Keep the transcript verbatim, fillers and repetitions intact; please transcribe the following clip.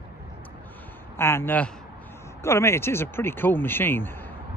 And uh, gotta admit, it is a pretty cool machine.